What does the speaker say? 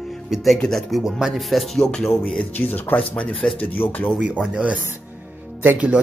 We thank you that we will manifest your glory as Jesus Christ manifested your glory on earth. Thank you, Lord.